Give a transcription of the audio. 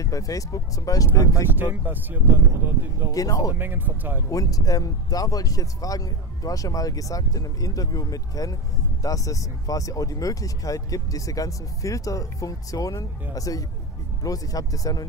Bei Facebook zum Beispiel. Ja, System basiert dann oder in der Mengenverteilung. Und da wollte ich jetzt fragen, du hast ja mal gesagt in einem Interview mit Ken, dass es quasi auch die Möglichkeit gibt, diese ganzen Filterfunktionen, also ich habe das ja noch